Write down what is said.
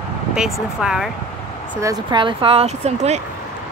Base of the flower. So those will probably fall off at some point.